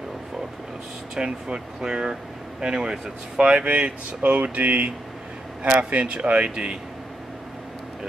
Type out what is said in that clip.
Focus, 10-foot clear. Anyways, it's 5/8 OD, half inch ID.